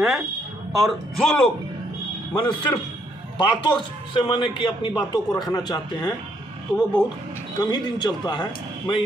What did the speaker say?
हैं। और जो लोग माने सिर्फ बातों से माने कि अपनी बातों को रखना चाहते हैं तो वो बहुत कम ही दिन चलता है। मैं।